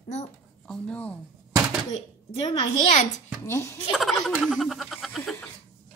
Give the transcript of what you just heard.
No. Oh no. Wait, they're in my hand.